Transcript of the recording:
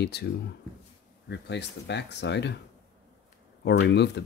Need to replace the back side or remove the